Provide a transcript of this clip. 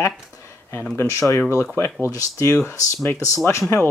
And I'm going to show you really quick. We'll just make the selection here.